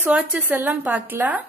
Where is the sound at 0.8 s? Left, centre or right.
Centre.